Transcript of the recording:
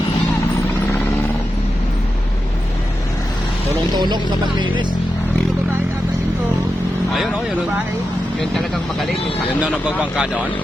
Tulong-tulong sa paglinis. Ayun oh, yun. Oh. Yun talagang magaling. Yung Yan na nagbabangka doon.